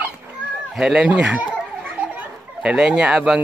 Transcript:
Helmnya. Helmnya Abang.